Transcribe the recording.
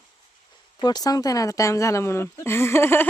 पोट सांगतोय ना आता टाइम झाला म्हणून.